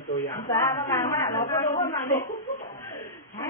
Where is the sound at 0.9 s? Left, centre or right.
Centre.